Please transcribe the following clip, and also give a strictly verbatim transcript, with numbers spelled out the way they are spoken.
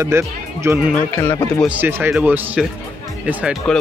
জন্য খেলনা পাতে বসছে, সাইডে বসছে, এই সাইড করে।